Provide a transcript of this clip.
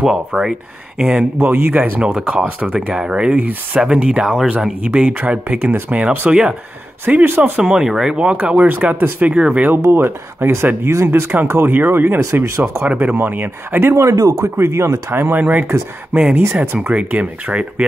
12, right? And, well, you guys know the cost of the guy, right? He's $70 on eBay, tried picking this man up. So, yeah, save yourself some money, right? Walkoutwear's got this figure available at, like I said, using discount code HERO, you're going to save yourself quite a bit of money. And I did want to do a quick review on the timeline, right? Because, man, he's had some great gimmicks, right? We